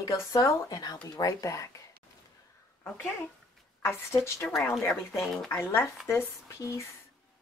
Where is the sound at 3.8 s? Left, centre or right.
Left.